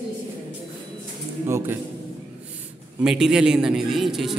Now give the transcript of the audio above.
Okay, material ఏందనేది చేసి.